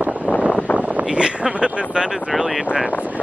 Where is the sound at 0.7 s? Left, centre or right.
Right.